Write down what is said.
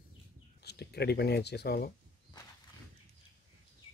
Stick ready பண்ணியாச்சு சோளம்.